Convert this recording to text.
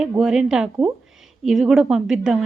గోరింటాకు ఇవి కూడా పంపిద్దాం.